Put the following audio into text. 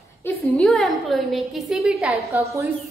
If new employ ने किसी भी टाइप का कोई